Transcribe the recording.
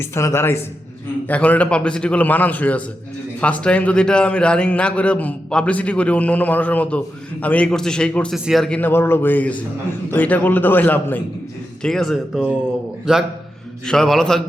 স্থানে দাঁড়াইছি। এখন এটা পাবলিসিটি করলে মানানসই আছে। ফার্স্ট টাইম যদি এটা আমি রানিং না করে পাবলিসিটি করি অন্য অন্য মানুষের মতো, আমি এই করছি সেই করছি, চেয়ার কিনা বড় লোক হয়ে গেছি, তো এটা করলে তো ভাই লাভ নাই। ঠিক আছে, তো যাক, সবাই ভালো থাকবে।